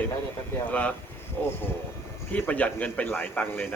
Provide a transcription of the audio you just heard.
แล้วเนี่ยแป๊บเดียว เหรอโอ้โห พี่ประหยัดเงินไปหลายตังค์เลยนะ